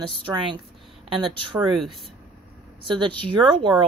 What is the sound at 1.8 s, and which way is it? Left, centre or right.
Speech, centre.